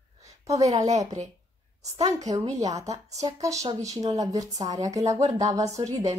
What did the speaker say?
Povera lepre! Stanca e umiliata, si accasciò vicino all'avversaria che la guardava sorridendo.